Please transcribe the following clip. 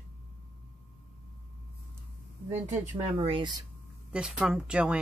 Vintage Memories. This from Joann.